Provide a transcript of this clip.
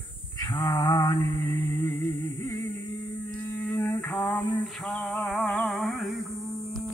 찬인 감찰구.